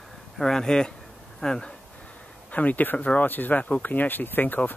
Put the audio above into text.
Around here, and how many different varieties of apple can you actually think of?